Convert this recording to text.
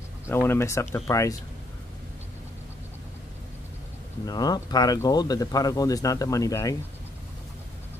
I don't want to mess up the prize. No, pot of gold, but the pot of gold is not the money bag.